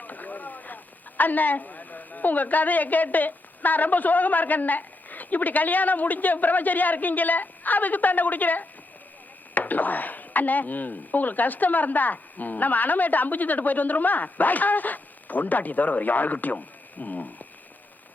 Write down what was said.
அண்ணே, உங்க கதையை கேட்டு நான் ரொம்ப சோகமா இருக்கேன் அண்ணே. இப்படி கல்யாணம் முடிஞ்ச பிரம்மச்சரியா இருக்கீங்களே, அதுக்கு தண்டை குடிக்கிறேன். அண்ணே, உங்களுக்கு கஷ்டமா இருந்தா நம்ம அணமேட்டு அம்புச்சி தட்டு போயிட்டு வந்துருமா? பொண்டாட்டி தவிர வேற யாருக்கிட்டையும்.